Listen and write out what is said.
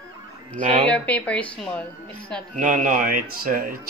Now, So your paper is small. It's not. No, it's